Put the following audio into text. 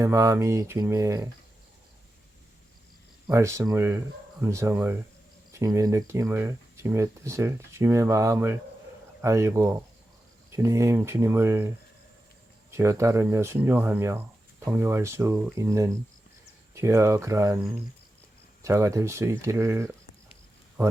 마음이 주님의 말씀을, 음성을, 주님의 느낌을, 주님의 뜻을, 주님의 마음을 알고 주님을 주여 따르며 순종하며 동역할 수 있는 주여 그러한 자가 될 수 있기를.